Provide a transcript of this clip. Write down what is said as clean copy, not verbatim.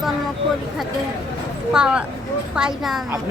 কর্ম করি খাতে পাই না।